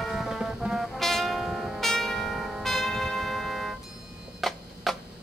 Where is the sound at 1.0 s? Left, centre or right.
Centre.